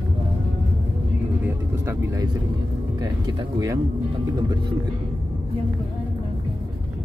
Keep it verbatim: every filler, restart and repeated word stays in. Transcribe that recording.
Tuh, lihat itu stabilizernya, kayak kita goyang tapi gambarnya enggak.